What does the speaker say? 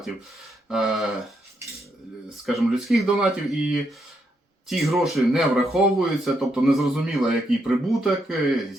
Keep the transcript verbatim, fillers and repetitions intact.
Е, скажімо, людських донатів, і ті гроші не враховуються, тобто незрозуміло, який прибуток, е,